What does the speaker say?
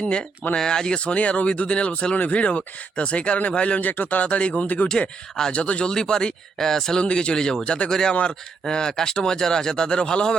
মানে আজকে শনি আর রবি দুদিন সেলুনে ভিড় হবে, তো সেই কারণে ভাবলাম যে একটু তাড়াতাড়ি ঘুম থেকে উঠে আর যত জলদি পারি সেলুন দিকে চলে যাব, যাতে করে আমার কাস্টমার যারা আছে তাদেরও ভালো হবে।